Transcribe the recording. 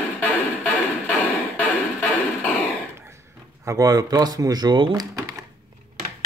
Agora o próximo jogo.